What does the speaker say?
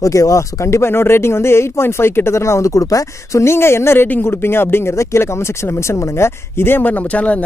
ஓகேவா? ஸோ கண்டிப்பாக என்னோட ரேட்டிங் வந்து 8.5 கிட்டத்தட்ட நான் வந்து கொடுப்பேன். ஸோ நீங்கள் என்ன ரேட்டிங் கொடுப்பீங்க அப்படிங்கிறத கீழே கமெண்ட் செக்ஷனில் மென்ஷன் பண்ணுங்கள். இதே மாதிரி நம்ம சேனலில்.